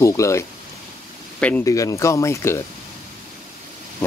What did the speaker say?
ถูกเลย เป็นเดือนก็ไม่เกิด